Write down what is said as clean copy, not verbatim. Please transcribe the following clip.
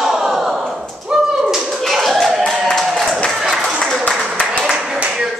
Woo!